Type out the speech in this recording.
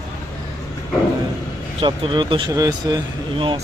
চাঁদপুরের উদ্দেশ্যে রয়েছে ইমাম।